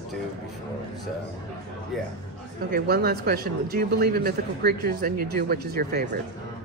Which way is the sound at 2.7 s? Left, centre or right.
Right.